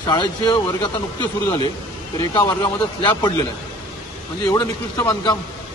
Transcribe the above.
शाळेचे वर्ग आता नुकते सुरू झाले तर एका वर्गामध्ये स्लॅब पडलेला आहे. म्हणजे एवढं निकृष्ट बांधकाम.